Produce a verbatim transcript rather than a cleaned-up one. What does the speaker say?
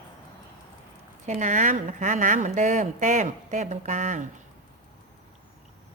ใช้น้ำนะคะ น้ำเหมือนเดิม แต้ม แต้มตรงกลาง